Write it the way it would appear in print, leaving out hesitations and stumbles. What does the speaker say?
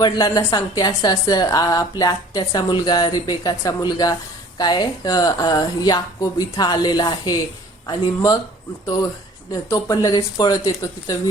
वडिलांना सांगते, असं असं आपल्या आत्याचा मुलगा, रिबेकाचा मुलगा काय याकोब इथं आलेला आहे. आणि मग तो पण लगेच पळत येतो तिथं.